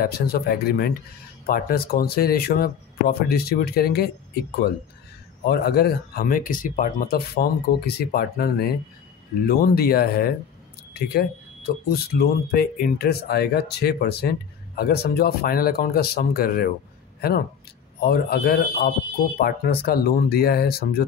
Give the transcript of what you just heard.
Absence of agreement partners कौन से ratio में प्रॉफिट डिस्ट्रीब्यूट करेंगे? इक्वल। और अगर हमें किसी पार्ट मतलब फर्म को किसी पार्टनर ने लोन दिया है, ठीक है, तो उस लोन पे इंटरेस्ट आएगा 6%। अगर समझो आप फाइनल अकाउंट का सम कर रहे हो, है ना, और अगर आपको पार्टनर्स का लोन दिया है समझो।